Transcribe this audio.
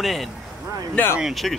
In. No. Chicken.